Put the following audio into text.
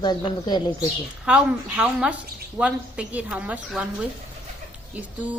How much one ticket? How much one way? Is two.